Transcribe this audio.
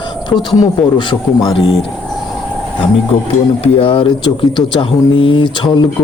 প্রথম পরশ কুমারীর। আমি গোপন পিয়ার চকিত চাহনি ছল।